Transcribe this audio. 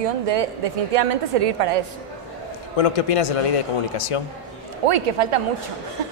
Debe definitivamente servir para eso. Bueno, ¿qué opinas de la ley de comunicación? Uy, que falta mucho.